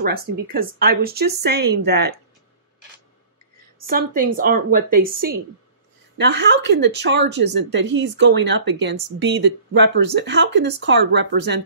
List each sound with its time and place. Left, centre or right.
0.0 s speech: right
3.8 s speech: right